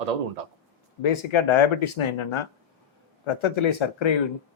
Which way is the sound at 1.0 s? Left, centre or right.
Left.